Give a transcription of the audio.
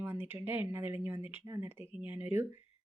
വന്നിട്ടുണ്ട്, എണ്ണ തെളിഞ്ഞ് വന്നിട്ടുണ്ട്. അന്നേരത്തേക്ക് ഞാനൊരു